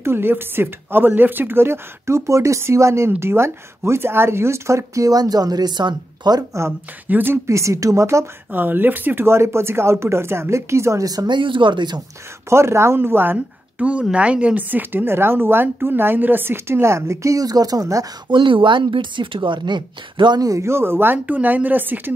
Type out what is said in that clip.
To left shift. अब left shift गर्यो to produce C1 and D1, which are used for K1 generation for using PC2। मतलब left shift गरेपछिको आउटपुटहरू चाहिँ हामीले की जनरेसनमा use गर्दैछौँ। For round 1, 2, 9 and 16, round 1, 2, 9 र 16लाई हामीले के युज गर्छौँ भन्दा only one beet shift गर्ने र अनि यो 1, 2, 9 र 16।